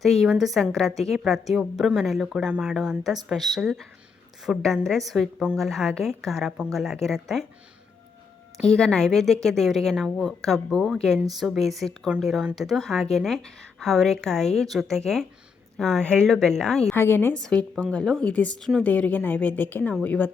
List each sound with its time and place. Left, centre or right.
0.0 s a woman's voice: centre
8.6 s a woman's voice: centre
16.9 s speech: left
17.3 s a woman's voice: centre